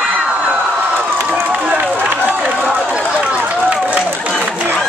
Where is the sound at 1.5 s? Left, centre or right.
Centre.